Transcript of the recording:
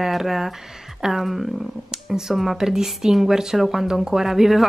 Insomma, per distinguercelo quando ancora viveva.